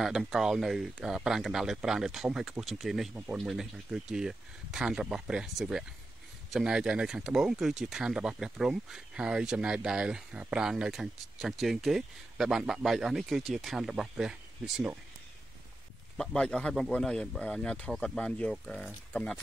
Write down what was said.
តម្កល់នៅប្រាង្គកណ្ដាលដែលប្រាង្គដែលធំហើយខ្ពស់ជាងគេនេះបងប្អូនមួយនេះបាទគឺជាឋានរបស់ព្រះសិវៈចំណែកឯនៅខាងត្បូងគឺជាឋានរបស់ព្រះព្រហ្មហើយចំណែកដែលប្រាង្គនៅខាងជើងគេដែលបានបាក់បែកអស់នេះគឺជាឋានរបស់ព្រះវិស្ណុបាក់បែកអស់ហើយបងប្អូនហើយអាជ្ញាធរគាត់បានយកកំណាត់។